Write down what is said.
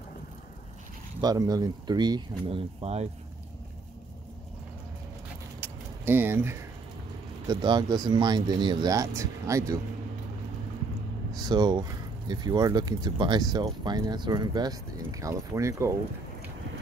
About 1.3 million, 1.5 million. And the dog doesn't mind any of that. I do. So if you are looking to buy, sell, finance, or invest in California gold,